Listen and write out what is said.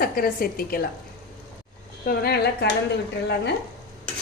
சர்க்கரை சேர்த்திக்கலாம். இப்போ வந்து நல்லா கலந்து விட்டுறலாங்க.